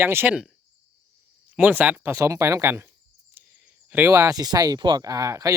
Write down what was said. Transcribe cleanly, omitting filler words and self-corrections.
อย่างเช่น มูลสัตว์ผสมไปนำกัน หรือว่าสิใส่พวกเขา